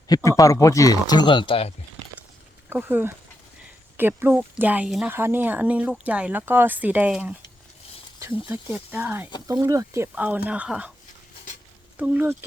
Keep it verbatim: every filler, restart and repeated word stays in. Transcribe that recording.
햇빛 바로 보지. 저런 거는 따야 돼. ก็คือเก็บลูกใหญ่นะคะ เนี่ย อันนี้ลูกใหญ่แล้วก็สีแดง ถึงจะเก็บได้ ต้องเลือกเก็บเอานะคะ ต้องเลือก